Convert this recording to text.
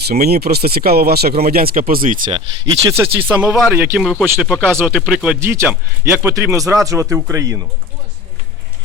Мені просто цікава ваша громадянська позиція. І чи це ті самовари, якими ви хочете показувати приклад дітям, як потрібно зраджувати Україну?